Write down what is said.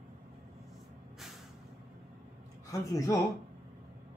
한숨 쉬어.